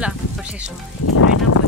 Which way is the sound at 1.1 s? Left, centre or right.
Left.